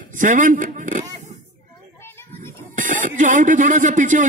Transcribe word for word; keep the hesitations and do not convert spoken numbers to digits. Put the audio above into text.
Seven. जो out है थोड़ा सा पीछे हो।